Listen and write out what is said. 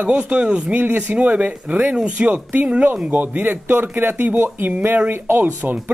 Agosto de 2019 renunció Tim Longo, director creativo, y Mary Olson,